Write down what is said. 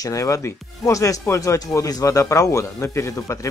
Воды. Можно использовать воду из водопровода, но перед употреблением